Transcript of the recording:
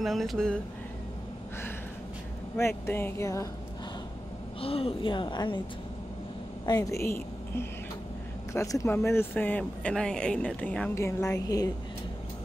On this little rack thing, y'all. Oh, y'all, I need to eat. 'Cause I took my medicine and I ain't ate nothing. I'm getting lightheaded.